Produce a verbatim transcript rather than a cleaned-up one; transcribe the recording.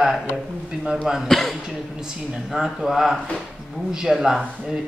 Yacoubi Marouane, di origine tunisina, nato a Boudjellal.